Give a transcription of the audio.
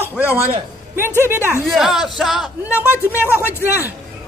Mente bi da. Na moatumi akɔ akɔgyina.